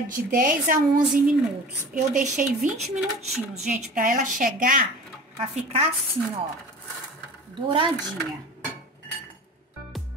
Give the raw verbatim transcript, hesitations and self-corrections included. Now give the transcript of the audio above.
De dez a onze minutos. Eu deixei vinte minutinhos, gente, pra ela chegar a ficar assim, ó, douradinha.